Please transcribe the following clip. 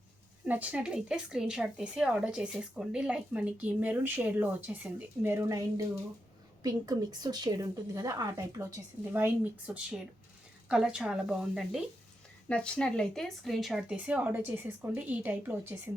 నచ్చినట్లయితే screen shot తీసి order చేసేసుకోండి. లైక్ మనకి మెరూన్ షేడ్లో వచ్చేసింది. Maroon and pink mixed shade ఉంటుంది కదా, ఆ టైప్లో వచ్చేసింది. Wine mixed shade, colour చాలా బాగుందండి. నచ్చినట్లయితే స్క్రీన్ షాట్ తీసి ఆర్డర్ చేసేసుకోండి. ఈ టైప్లో వచ్చేసింది.